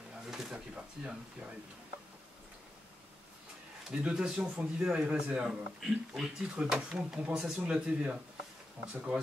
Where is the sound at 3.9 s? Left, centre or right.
Centre.